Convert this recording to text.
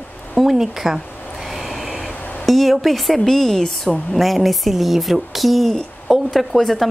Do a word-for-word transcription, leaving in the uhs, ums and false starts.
Única. E eu percebi isso, né, nesse livro, que outra coisa também.